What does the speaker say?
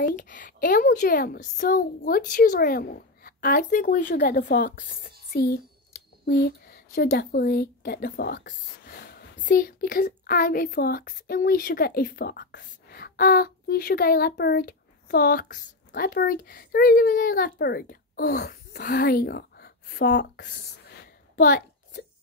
Animal Jam. So let's choose our animal. I think we should get the fox. See, we should definitely get the fox. See, because I'm a fox and we should get a fox. We should get a leopard, fox, leopard. There isn't even a leopard. Oh, fine, fox. But